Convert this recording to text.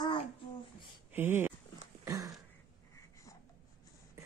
হ্যাঁ।